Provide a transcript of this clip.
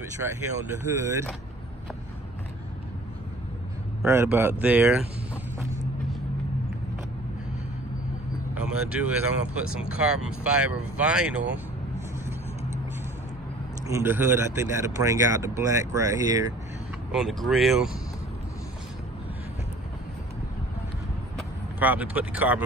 It's right here on the hood, right about there. What I'm gonna do is I'm gonna put some carbon fiber vinyl on the hood. I think that'll bring out the black right here on the grill. Probably put the carbon